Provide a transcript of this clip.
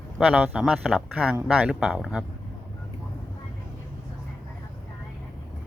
ว่าเราสามารถสลับข้างได้หรือเปล่านะครับ